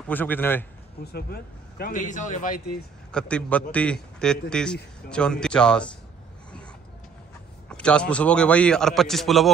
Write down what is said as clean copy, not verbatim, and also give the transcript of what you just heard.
Pushup कितने हुए? 30 हो गए भाई, 30। 31, 32, 33, 34, 50। 50 पुशअप हो गए भाई और 25 पुलअप हो।